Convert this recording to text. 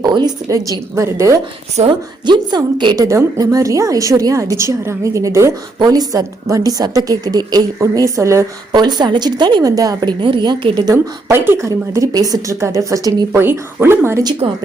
போலீஸ்ல ஜீப் வருது. So jeep sound கேட்டதும் நம்ம ரியா ஐஸ்வர்யா அதிர்ச்சி ஆறாங்க. என்னது போலீஸ் வண்டி சத்தம் கேட்குது, ஏய் உண்மையை சொல்லு, போலீஸ் அழைச்சிட்டு தானே வந்த அப்படின்னு ரியா கேட்டதும் பைத்தியக்காரி மாதிரி பேசிட்டு இருக்காது, ஃபர்ஸ்ட் நீ போய் உள்ள மறைஞ்சிக்கோ.